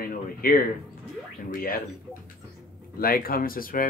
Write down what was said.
Over here in reality. Like, comment, subscribe.